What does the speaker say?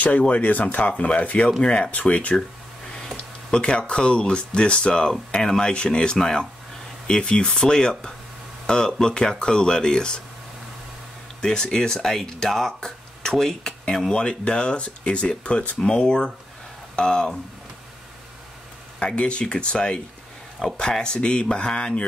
Show you what it is I'm talking about. If you open your AppSwitcher, look how cool this animation is now. If you flip up, look how cool that is. This is a dock tweak, and what it does is it puts more, I guess you could say, opacity behind